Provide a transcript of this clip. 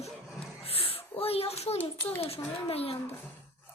Vay, yaxşı oynayır, çox yaxşı oynayır, mən yandım.